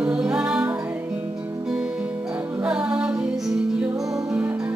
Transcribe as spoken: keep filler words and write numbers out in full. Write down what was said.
Light of love is in your